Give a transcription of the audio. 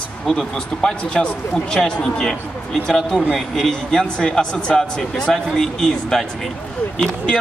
Будут выступать сейчас участники литературной резиденции Ассоциации писателей и издателей. И